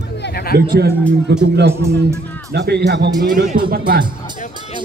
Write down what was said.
Đường chuyền của Tùng Lộc đã bị hàng phòng ngự đối phương bắt bài.